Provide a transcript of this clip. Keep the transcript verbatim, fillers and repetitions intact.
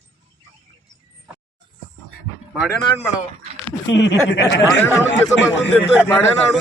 भाड्यानं आण म्हणावं, भाड्यानं आणून केस बांधून देतोय, भाड्यानं आणून.